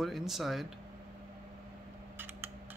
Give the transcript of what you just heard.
Inside.